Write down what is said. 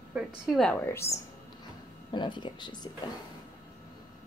For 2 hours. I don't know if you can actually see that.